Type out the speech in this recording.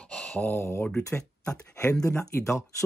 Har du tvättat händerna idag så?